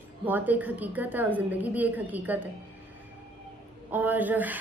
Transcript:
मौत एक हकीकत है और ज़िंदगी भी एक हकीकत है। और।